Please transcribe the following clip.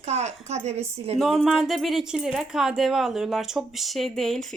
KDV'siyle birlikte. Normalde 1-2 lira KDV alıyorlar. Çok bir şey değil.